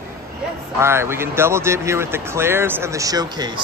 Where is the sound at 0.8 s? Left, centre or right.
Centre.